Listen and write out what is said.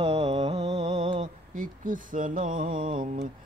एक सलाम।